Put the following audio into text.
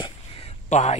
Bye.